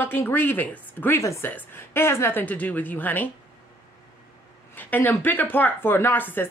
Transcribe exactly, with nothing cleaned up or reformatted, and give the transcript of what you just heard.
Fucking grievance, grievances. It has nothing to do with you, honey. And the bigger part for a narcissist